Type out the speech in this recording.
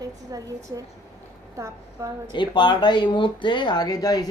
AC লাগিয়েছে, তারপর এই পাড়াটায় এই মুহূর্তে আগে যা এসি।